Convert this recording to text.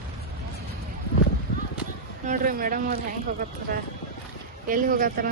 ನೋಡ್ರಿ ಮೇಡಮ್ ಅವ್ರು ಹೆಂಗೆ ಹೋಗತ್ತಾರ, ಎಲ್ಲಿ ಹೋಗತ್ತಾರ.